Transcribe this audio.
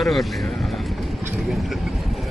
வரலையா?